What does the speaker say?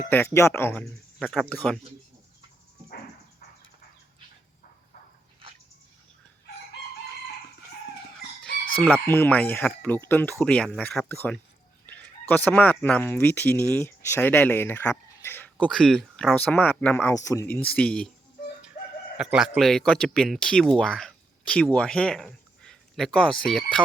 แตกยอดอ่อนนะครับทุกคน สำหรับมือใหม่หัดปลูกต้นทุเรียนนะครับทุกคน ก็สามารถนำวิธีนี้ใช้ได้เลยนะครับ ก็คือเราสามารถนำเอาฝุ่นอินทรีย์ หลักๆเลยก็จะเป็นขี้วัว ขี้วัวแห้ง และก็เศษเถ้า